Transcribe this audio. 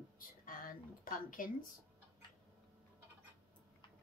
And pumpkins.